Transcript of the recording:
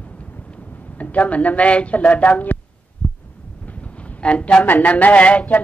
Ɛn tämɛ nɛmɛ cä lä da̱ŋ nyi. Ɛn tämɛ nɛmɛ cä.